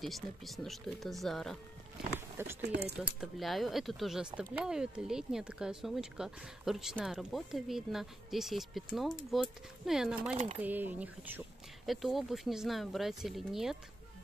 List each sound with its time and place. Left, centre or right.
0.0 s speech: centre
2.1 s speech: centre
2.6 s speech: right
3.2 s speech: centre
10.3 s speech: right
10.6 s speech: centre